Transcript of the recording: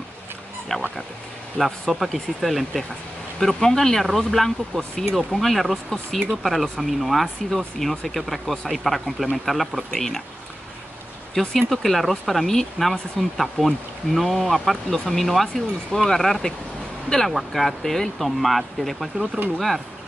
De aguacate. La sopa que hiciste de lentejas. Pero pónganle arroz blanco cocido, pónganle arroz cocido para los aminoácidos y no sé qué otra cosa, y para complementar la proteína. Yo siento que el arroz para mí nada más es un tapón. No, aparte, los aminoácidos los puedo agarrar del aguacate, del tomate, de cualquier otro lugar.